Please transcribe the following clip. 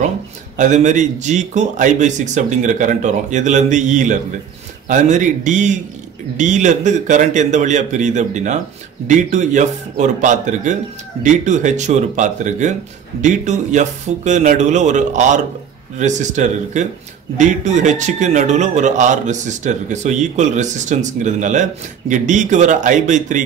அதேமாதிரி ஜிக்கும் I by 6 அப்படிங்கிற current வரும். எதுலேருந்து? இலேருந்து. அதேமாதிரி டிலேருந்து கரண்ட் எந்த வழியாக பிரியுது அப்படின்னா D to F ஒரு பாத் இருக்குது, D to H ஒரு பாத் இருக்குது, டி டு எஃப்க்கு நடுவில் ஒரு ஆர் ரெசிஸ்டர் இருக்குது, டி டு ஹெச்சுக்கு நடுவில் ஒரு ஆர் ரெசிஸ்டர் இருக்குது. ஸோ ஈக்குவல் ரெசிஸ்டன்ஸுங்கிறதுனால இங்கே டிக்கு வர I by 3.